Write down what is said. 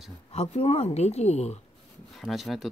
학비면 안 되지. 하나씩 하나 또.